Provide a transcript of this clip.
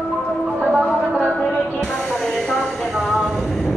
3番ホームから西武行き発車列車を閉めます。